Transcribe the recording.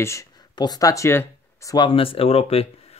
Postacie sławne z Europy.